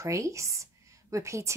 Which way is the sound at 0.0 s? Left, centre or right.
Right.